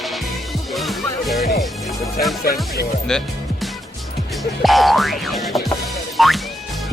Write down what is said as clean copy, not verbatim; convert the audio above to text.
30. 10 cents short. 네.